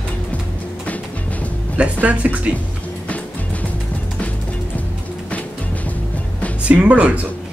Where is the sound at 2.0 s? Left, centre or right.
Right.